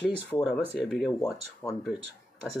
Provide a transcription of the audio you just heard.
Least 4 hours every day watch on bridge. As a